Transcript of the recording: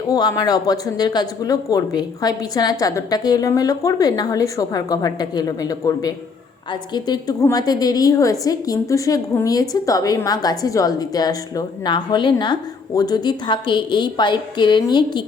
ও আমার অপছন্দের কাজগুলো করবে, হয় বিছানার চাদরটাকে এলোমেলো করবে, না হলে সোফার কভারটাকে এলোমেলো করবে। আজকে তো একটু ঘুমাতে দেরিই হয়েছে, কিন্তু সে ঘুমিয়েছে তবেই মা গাছে জল দিতে আসলো, না হলে না ও যদি থাকে এই পাইপ কেড়ে নিয়ে কী।